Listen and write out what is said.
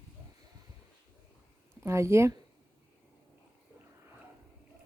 А є.